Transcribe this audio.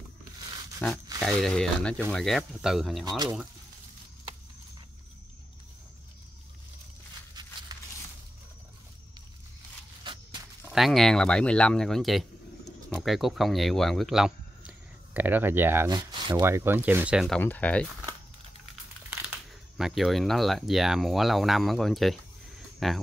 Đó, cây thì nói chung là ghép từ hồi nhỏ luôn á. Tán ngang là 75 nha cô anh chị. Một cây cúc không nhị Hoàng Quyết Long. Cây rất là già nha. Rồi quay cô anh chị mình xem tổng thể. Mặc dù nó là già mùa lâu năm đó cô anh chị. Nè.